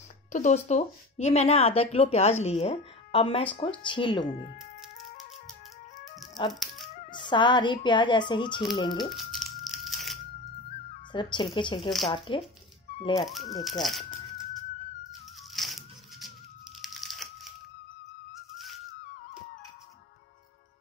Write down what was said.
तो दोस्तों ये मैंने आधा किलो प्याज ली है, अब मैं इसको छील लूँगी। अब सारे प्याज ऐसे ही छील लेंगे, सिर्फ छिलके छिलके उतार के लेके आते हैं।